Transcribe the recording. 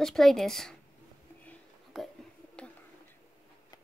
Let's play this. Okay.